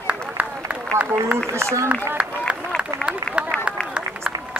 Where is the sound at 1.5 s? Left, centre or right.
Right.